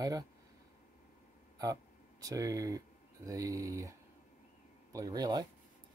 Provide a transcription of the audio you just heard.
Up to the blue relay.